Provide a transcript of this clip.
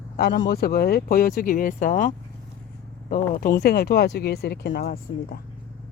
따는 모습을 보여주기 위해서 또 동생을 도와주기 위해서 이렇게 나왔습니다.